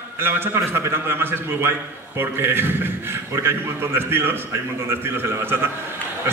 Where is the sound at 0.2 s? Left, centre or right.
Right.